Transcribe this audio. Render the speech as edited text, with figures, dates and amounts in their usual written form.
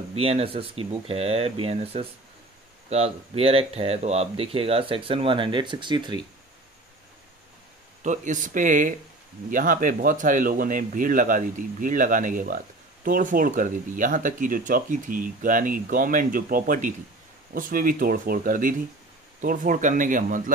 BNSS की book है, BNSS का बेयर एक्ट है, तो आप देखिएगा सेक्शन 163। तो इस पे यहाँ पे बहुत सारे लोगों ने भीड़ लगा दी थी। भीड़ लगाने के बाद तोड़ फोड़ कर दी थी। यहाँ तक कि जो चौकी थी, यानी गवर्नमेंट जो प्रॉपर्टी थी, उस पर भी तोड़ फोड़ कर दी थी। तोड़ फोड़ करने के मतलब।